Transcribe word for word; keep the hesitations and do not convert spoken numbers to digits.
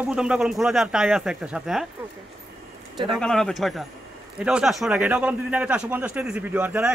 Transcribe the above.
বুতামটা কলম খোলা যায়, আর টাই আছে একটা সাথে। হ্যাঁ, এটাও কালার হবে ছয়টা। এটাও চারশো টাকা। এটাও কলম দুদিন আগে চারশো পঞ্চাশ টাকা দিয়েছি ভিডিও। আর যারা।